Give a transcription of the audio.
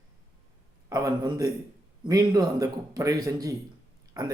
அவன் வந்து மீண்டும் அந்த பிறவி செஞ்சு அந்த